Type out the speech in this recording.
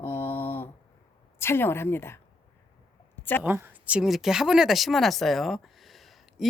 촬영을 합니다. 자, 지금 이렇게 화분에다 심어놨어요.